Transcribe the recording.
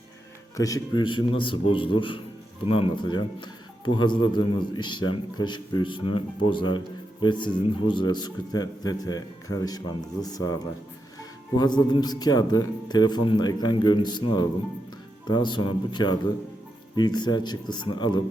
Kaşık büyüsü nasıl bozulur? Bunu anlatacağım. Bu hazırladığımız işlem kaşık büyüsünü bozar ve sizin huzura sükunete karışmanızı sağlar. Bu hazırladığımız kağıdı telefonla ekran görüntüsünü alalım. Daha sonra bu kağıdı bilgisayar çıktısını alıp